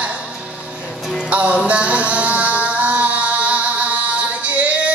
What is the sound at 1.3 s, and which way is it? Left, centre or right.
Music, right.